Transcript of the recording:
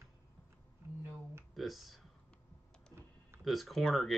No. This corner